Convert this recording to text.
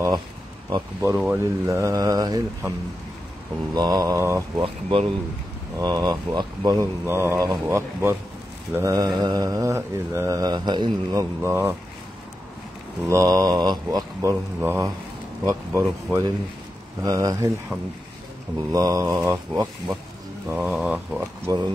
أكبر ولله الحمد. الله أكبر، الله أكبر، الله أكبر، لا إله إلا الله. الله أكبر، الله أكبر ولله الحمد. الله أكبر، الله أكبر.